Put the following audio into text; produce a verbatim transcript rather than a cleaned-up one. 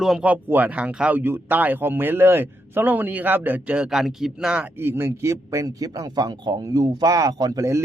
ร่วมครอบครัวทางเข้าอยู่ใต้คอมเมนต์เลยสำหรับวันนี้ครับเดี๋ยวเจอกันคลิปหน้าอีกหนึ่งคลิปเป็นคลิปทางฝั่งของยูฟ่าคอนเฟอเรนซ์